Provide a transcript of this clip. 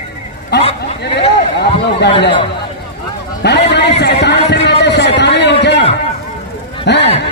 आप लोग बैठ जाओ। अरे भाई शैतान सिंह हो तो शैतानी हो क्या है?